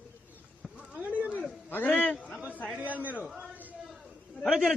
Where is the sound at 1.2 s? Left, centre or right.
Right.